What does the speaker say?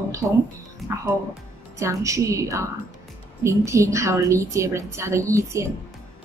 通，然后怎样去聆听还有理解人家的意见。